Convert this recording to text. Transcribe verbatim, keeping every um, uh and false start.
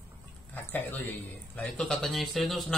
Kakek itu ya, iya. Lah itu katanya istri itu senang.